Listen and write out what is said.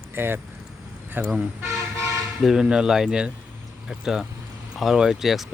1 এবং বিভিন্ন লাইনের একটা RYT।